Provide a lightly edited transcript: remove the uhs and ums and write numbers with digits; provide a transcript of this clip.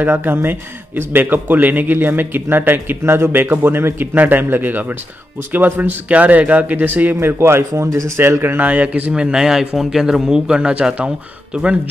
कि हमें इस बैकअप को लेने के लिए हमें कितना टाइम, कितना जो बैकअप होने में कितना टाइम लगेगा फ्रेंड्स। उसके बाद फ्रेंड्स क्या रहेगा कि जैसे ये मेरे को आईफोन जैसे सेल करना है या किसी में नए आईफोन के अंदर मूव करना चाहता हूँ, तो फ्रेंड्स।